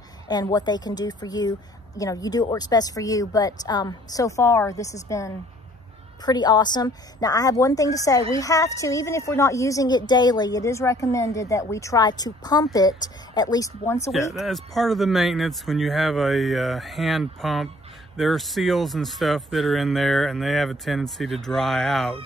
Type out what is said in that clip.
and what they can do for you. You know, you do what works best for you, but so far this has been pretty awesome. Now, I have one thing to say. We have to, even if we're not using it daily, it is recommended that we try to pump it at least once a week. Yeah, as part of the maintenance, when you have a hand pump, there are seals and stuff that are in there, and they have a tendency to dry out.